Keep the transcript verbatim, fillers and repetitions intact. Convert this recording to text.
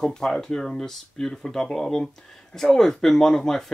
Compiled here on this beautiful double album. It's always been one of my